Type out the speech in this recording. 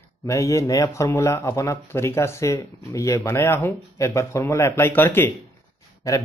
मैं ये नया फार्मूला अपना तरीका से ये बनाया हूँ। एक बार फार्मूला अप्लाई करके मेरा।